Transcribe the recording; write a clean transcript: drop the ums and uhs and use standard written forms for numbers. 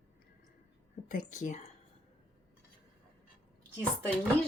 Такі. Тісто.